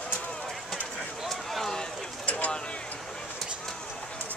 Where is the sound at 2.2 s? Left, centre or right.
Left.